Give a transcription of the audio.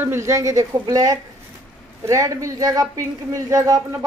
मिल जाएंगे। देखो black, red मिल जाएगा, पिंक मिल जाएगा अपना।